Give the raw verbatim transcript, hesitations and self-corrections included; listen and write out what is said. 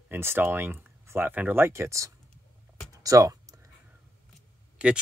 Installing flat fender light kits. So get